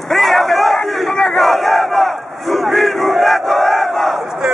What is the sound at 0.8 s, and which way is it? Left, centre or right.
Battle cry, centre.